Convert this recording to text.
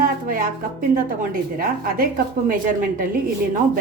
ಅಥವಾ ಯಾವ ಕಪ್ಪಿಂದ ತಗೊಂಡಿದ್ದೀರಾ ಅದೇ ಕಪ್ ಮೆಜರ್ಮೆಂಟಲ್ಲಿ ಇಲ್ಲಿ ನಾವು.